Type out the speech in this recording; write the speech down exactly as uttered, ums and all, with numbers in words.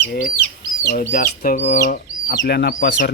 हे अ, जास्त अ, आपल्याला पसर.